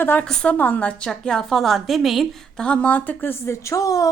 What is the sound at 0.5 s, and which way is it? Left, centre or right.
A woman's voice, left.